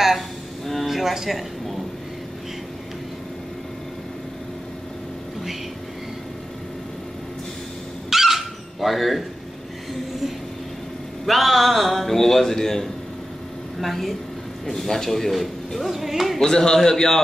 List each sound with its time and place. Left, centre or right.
0.8 s a sound: centre
8.1 s dog: centre
11.2 s a man's voice: centre
15.8 s a man's voice: centre
16.3 s a man's voice: centre